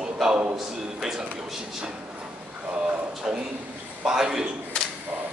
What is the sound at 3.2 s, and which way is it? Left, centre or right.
Speech, centre.